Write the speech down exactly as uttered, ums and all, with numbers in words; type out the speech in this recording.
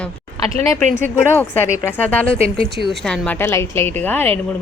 అట్లనే ప్రిన్స్కి కూడా ఒకసారి ప్రసాదాలు తినిపించి చూసిన అనమాట, లైట్ లైట్గా రెండు మూడు.